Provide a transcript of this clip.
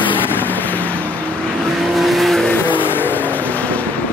(no speech)